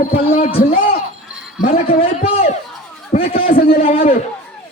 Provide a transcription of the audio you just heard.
పల్నాడు జిల్లా, మరొక వైపు ప్రకాశం జిల్లా వారు.